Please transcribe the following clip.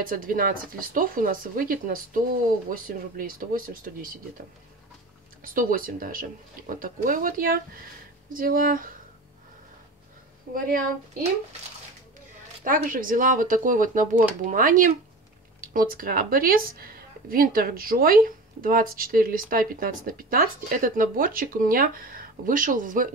12 листов у нас выйдет на 108 рублей, 108-110 где-то. 108 даже. Вот такой вот я взяла вариант. И также взяла вот такой вот набор бумаги от Scrubberry's Winter Joy, 24 листа 15 на 15. Этот наборчик у меня вышел в